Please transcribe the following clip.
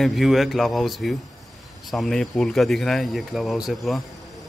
View है, club house view. सामने ये पूल का दिख रहा है, ये क्लब हाउस है पूरा।